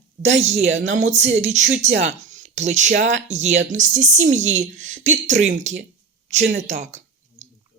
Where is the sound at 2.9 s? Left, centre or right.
Right.